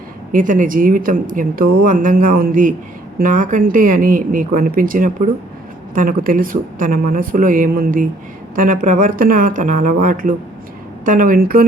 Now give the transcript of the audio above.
ఇతని జీవితం ఎంతో అందంగా ఉంది నాకంటే అని నీకు అనిపించినప్పుడు తనకు తెలుసు తన మనసులో ఏముంది, తన ప్రవర్తన, తన అలవాట్లు, తన ఇంట్లోని.